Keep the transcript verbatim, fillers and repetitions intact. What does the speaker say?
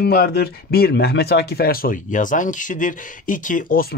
Vardır? Bir, Mehmet Akif Ersoy yazan kişidir. İki, Osman